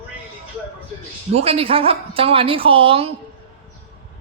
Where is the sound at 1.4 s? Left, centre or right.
Right.